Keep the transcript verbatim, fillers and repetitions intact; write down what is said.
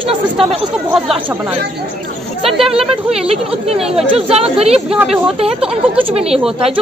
System है उसको बहुत ज़्यादा अच्छा बनाएगी। सर डेवलपमेंट हुई है लेकिन उतनी नहीं हुई। जो ज़्यादा गरीब यहाँ पे होते हैं तो उनको कुछ भी नहीं होता है। जो।